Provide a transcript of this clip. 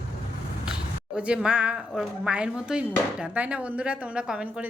ও যে মা, ওর মায়ের মতোই মুখটা, তাই না বন্ধুরা? তোমরা কমেন্ট করে।